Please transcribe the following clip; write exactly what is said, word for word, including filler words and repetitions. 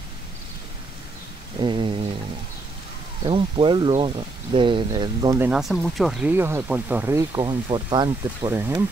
Eh, es un pueblo de, de donde nacen muchos ríos de Puerto Rico importantes, por ejemplo.